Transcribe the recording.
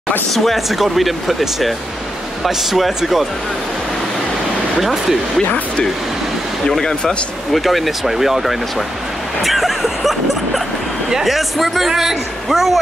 I swear to God we didn't put this here. I swear to God. We have to, we have to. You want to go in first? We're going this way, we are going this way. Yes, we're moving! Yes. We're away!